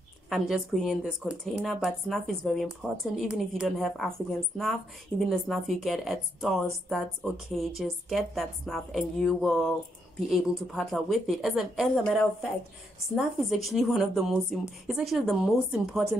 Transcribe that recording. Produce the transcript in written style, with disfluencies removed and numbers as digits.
I'm just putting in this container, but snuff is very important. Even if you don't have African snuff, even the snuff you get at stores, that's okay. Just get that snuff and you will be able to phatla with it. As a matter of fact, snuff is actually one of the most, it's actually the most important